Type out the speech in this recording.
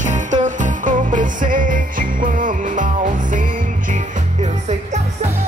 Tanto com presente quanto ausente. Eu sei, eu sei.